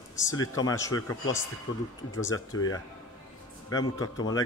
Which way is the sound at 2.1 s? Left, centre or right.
Centre.